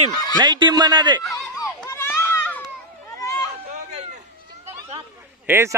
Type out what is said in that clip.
नई टीम बना दे। हे।